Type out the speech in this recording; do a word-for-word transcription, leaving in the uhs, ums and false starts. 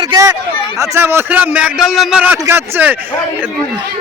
আচ্ছা বন্ধুরা, McDonald number one খাচ্ছে।